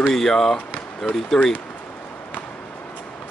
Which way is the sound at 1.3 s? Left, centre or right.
Left.